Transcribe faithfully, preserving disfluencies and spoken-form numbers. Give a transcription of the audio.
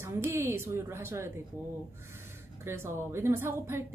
장기 소유를 하셔야 되고, 그래서 왜냐면 사고 팔